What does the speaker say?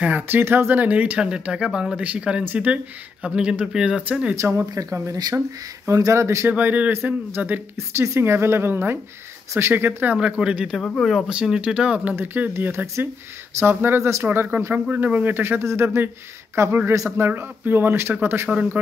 হ্যাঁ, 3800 টাকা বাংলাদেশি কারেন্সিতে আপনি কিন্তু পেয়ে যাচ্ছেন এই চমৎকার কম্বিনেশন। এবং যারা দেশের বাইরে রয়েছেন, যাদের স্টিচিং অ্যাভেলেবেল নাই, সো সেক্ষেত্রে আমরা করে দিতে পারবো, ওই অপরচুনিটিটাও আপনাদেরকে দিয়ে থাকছি। সো আপনারা just order confirm করুন এবং এটার সাথে যদি আপনি কাপড় ড্রেস আপনার প্রিয় মানুষটার কথা স্মরণ করেন।